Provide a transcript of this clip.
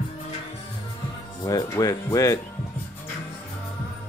Wet, wet, wet.